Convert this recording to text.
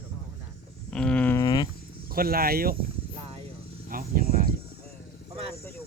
คนหลายอยู่ หลายอยู่ เอ้า ยังหลายอยู่ เออ ประมาณ ตัวอยู่